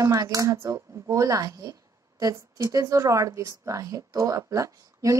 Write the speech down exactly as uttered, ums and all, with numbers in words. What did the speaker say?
मागे हा जो गोल आहे त्या तिथे जो रॉड दिसतो आहे तो आपला.